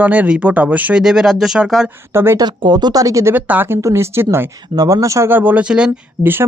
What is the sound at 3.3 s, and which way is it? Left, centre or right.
Speech, right.